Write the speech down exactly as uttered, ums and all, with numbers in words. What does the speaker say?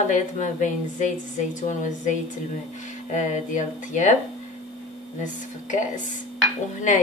خليط ما بين زيت الزيتون والزيت ديال الطياب، نصف كأس. وهنا.